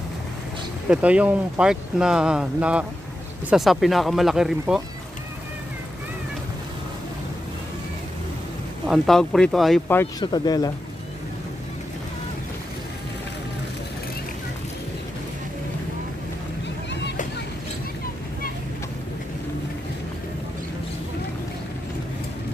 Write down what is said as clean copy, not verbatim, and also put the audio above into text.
Ito yung park na isa sa pinakamalaki rin po. Ang tawag po rito ay Park Ciutadella.